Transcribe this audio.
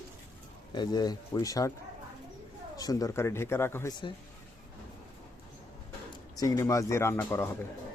এই যে পুঁই শাক সুন্দর করে ঢেকে রাখা হয়েছে, চিংড়ি মাছ দিয়ে রান্না করা হবে।